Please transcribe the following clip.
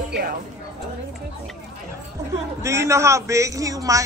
Do you know how big he might